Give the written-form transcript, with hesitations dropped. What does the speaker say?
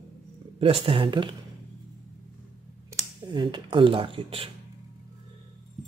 Press the handle and unlock it.